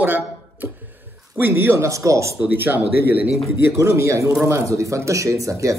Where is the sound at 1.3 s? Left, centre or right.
Right.